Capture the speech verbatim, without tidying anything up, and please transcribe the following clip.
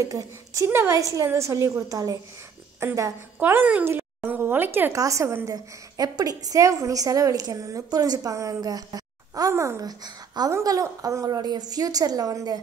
சின்ன வயசுலேருந்து சொல்லி கொடுத்தாலே அந்த குழந்தைங்களும் அவங்க உழைக்கிற காசை வந்து எப்படி சேவ் பண்ணி செலவழிக்கணும்னு புரிஞ்சுப்பாங்கங்க. ஆமாங்க, அவங்களும் அவங்களுடைய ஃப்யூச்சரில் வந்து.